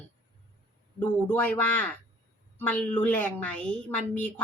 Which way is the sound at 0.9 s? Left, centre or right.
Centre.